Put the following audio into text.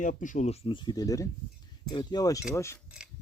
Yapmış olursunuz fidelerin. Evet, yavaş yavaş.